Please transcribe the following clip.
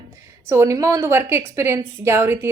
So ನಿಮ್ಮ ಒಂದು work experience ಯಾವ ರೀತಿ?